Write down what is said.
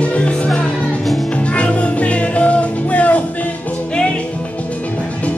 I'm a man of wealth and taste.